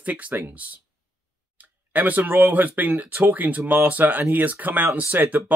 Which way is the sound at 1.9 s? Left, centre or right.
Right.